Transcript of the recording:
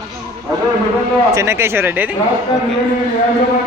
చెన్నకేశవరెడ్డి ఇది. ఓకే.